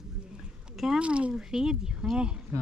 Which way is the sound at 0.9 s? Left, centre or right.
Right.